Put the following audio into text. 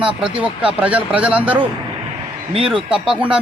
ప్రతి ఒక్క ప్రజలందరూ మీరు తప్పకుండా.